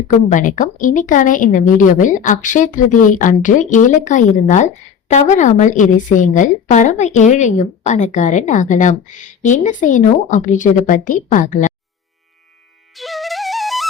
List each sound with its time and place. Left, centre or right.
0.3 s speech: left
13.0 s music: centre